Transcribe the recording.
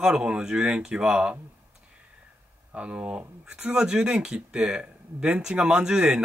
かる方の充電器は、普通は充電器って電池が満充電に